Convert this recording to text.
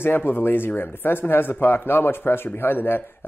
Example of a lazy rim. Defenseman has the puck, not much pressure behind the net, and